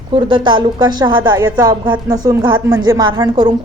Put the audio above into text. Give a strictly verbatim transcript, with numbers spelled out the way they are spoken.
खुर्द, तालुका शहादा याचा अपघात नसून घात म्हणजे मारहाण करून.